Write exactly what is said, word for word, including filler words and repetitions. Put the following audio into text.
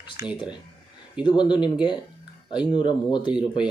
ಸ್ನೇಹಿತರೆ. ಇದು ಬಂದು ನಿಮಗೆ ಐನೂರ ಮೂವತ್ತೈದು ರೂಪಾಯಿ.